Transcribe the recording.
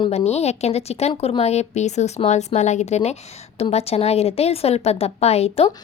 ಬನ್ನಿ. ಯಾಕೆಂದರೆ chicken ಕುರ್ಮಾಗೆ piece small small ಆಗಿದ್ರೇ ತುಂಬ ಚೆನ್ನಾಗಿರುತ್ತೆ. ಇಲ್ಲಿ ಸ್ವಲ್ಪ ದಪ್ಪ ಆಯಿತು.